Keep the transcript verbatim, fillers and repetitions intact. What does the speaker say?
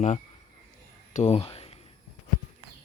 না। তো।